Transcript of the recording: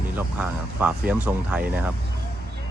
นี่รอบข้างครับฝาเฟียมทรงไทยนะครับ